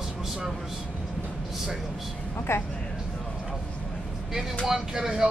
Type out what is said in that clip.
Customer service, sales. Okay. Anyone can help.